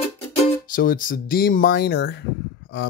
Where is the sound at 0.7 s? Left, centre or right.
Left.